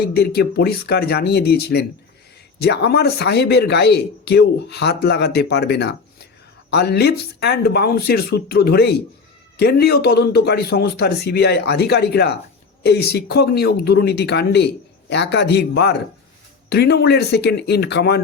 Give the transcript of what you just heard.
আধিকারিকদেরকে পরিষ্কার জানিয়ে দিয়েছিলেন যে আমার সাহেবের গায়ে কেউ হাত লাগাতে পারবে না। আর লিপস অ্যান্ড বাউন্ডসের সূত্র ধরেই কেন্দ্রীয় তদন্তকারী সংস্থার সিবিআই আধিকারিকরা এই শিক্ষক নিয়োগ দুর্নীতি কাণ্ডে একাধিকবার তৃণমূলের second in command.